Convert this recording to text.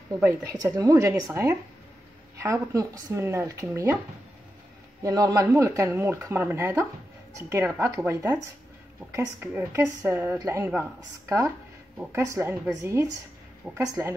البيض، حيت هذا ال moule جاني صغير، حاولت نقص من الكمية. يعني normalement كان ال moule كبر من هذا تديري 4 البيضات وكاس العنبه سكر وكاس العنبه زيت وكاس العنبه.